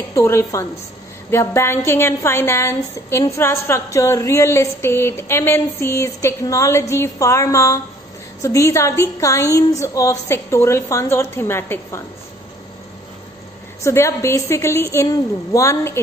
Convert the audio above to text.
Sectoral funds. They are banking and finance, infrastructure, real estate, MNCs, technology, pharma. So these are the kinds of sectoral funds or thematic funds. So they are basically in one